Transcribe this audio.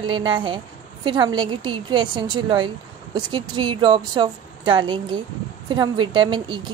लेना है। फिर हम लेंगे tea tree essential oil, उसके 3 ड्रॉप्स ऑफ डालेंगे। फिर हम विटामिन ई की।